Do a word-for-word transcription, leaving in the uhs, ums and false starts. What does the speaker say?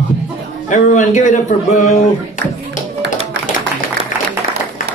Everyone, give it up for Bo.